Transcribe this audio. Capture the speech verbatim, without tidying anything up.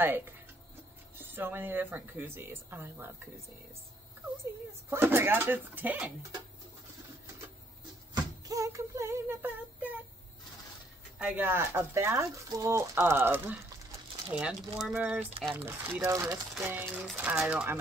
Like, so many different koozies. I love koozies. Koozies. Plus I got this tin. Can't complain about that. I got a bag full of hand warmers and mosquito wrist things. I don't, I'm